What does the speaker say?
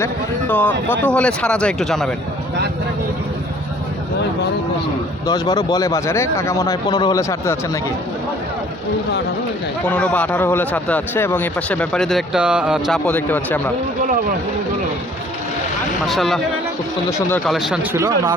তো কত হলে ছাড়া যায় একটু জানাবেন। 10-12 বলে বাজারে। কাকা মনে হয় 15 হলে ছাড়তে যাচ্ছেন নাকি? 15 বা 18 হলে ছাড়তে যাচ্ছে। এবং এই পাশে ব্যাপারীদের একটা চাপও দেখতে পাচ্ছি আমরা। মাশাআল্লাহ, খুব সুন্দর সুন্দর কালেকশন ছিল। আমরা।